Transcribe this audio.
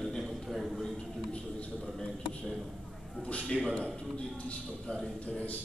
Ne podpre, govorim tudi v slovenskem parlamentu, vseeno upoštevala tudi tisto, kar je interes.